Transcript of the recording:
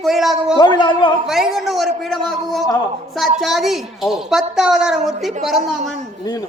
கோயிலாகவும் கோவிலாகவும் வைகுண்டம் ஒரு பீடமாகவும் சாட்சாதி 10 அவதார மூர்த்தி பரந்தாமன்.